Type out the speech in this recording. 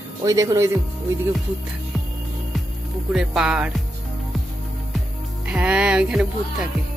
ওই দেখুন, ওইদিকে ভূত থাকে, পুকুরের পাড়। হ্যাঁ, ওইখানে ভূত থাকে।